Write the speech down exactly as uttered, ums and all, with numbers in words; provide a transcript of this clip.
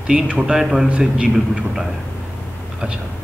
तीन छोटा है ट्वेल्व से, जी बिल्कुल छोटा है। अच्छा।